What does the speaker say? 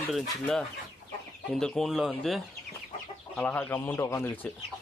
இருந்துச்சுல்ல, இந்த கூண்டில் வந்து அழகாக கம்முன்ட்டு உக்காந்துக்குச்சு.